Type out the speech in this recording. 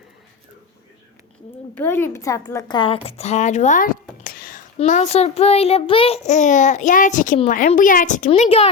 Böyle bir tatlı karakter var. Ondan sonra böyle bir yer çekimi var. Yani bu yer çekimini gör.